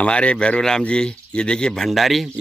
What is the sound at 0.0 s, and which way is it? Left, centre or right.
A man's voice, centre.